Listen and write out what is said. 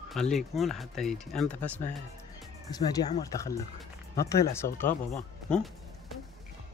خليك هون لحتى يجي. انت بس ما يجي عمر تخلك، ما تطلع صوتها بابا مو؟